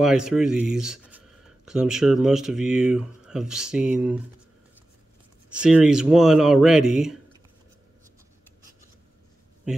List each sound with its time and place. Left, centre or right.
0.0 s speech: centre
5.6 s speech: centre
9.7 s speech: centre